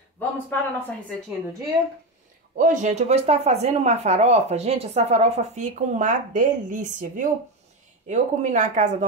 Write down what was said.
Vamos para a nossa receitinha do dia? Hoje, gente, eu vou estar fazendo uma farofa. Gente, essa farofa fica uma delícia, viu? Eu comi na casa do